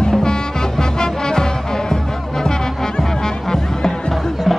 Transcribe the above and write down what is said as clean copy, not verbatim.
(no speech)